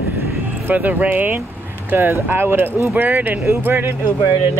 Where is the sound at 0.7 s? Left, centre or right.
Right.